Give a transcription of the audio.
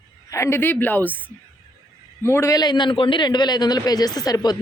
And ఇది blouse. 3000 అయిందనుకోండి, 2500 pay చేస్తే సరిపోతుంది.